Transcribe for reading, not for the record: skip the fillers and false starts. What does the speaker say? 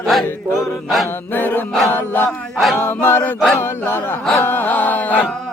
তোর নামের মালা আমার গলার হার।